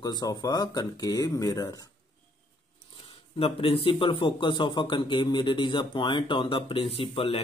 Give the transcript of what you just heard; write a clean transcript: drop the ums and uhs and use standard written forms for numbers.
Of a concave mirror. The principal focus of a concave mirror is a point on the principal.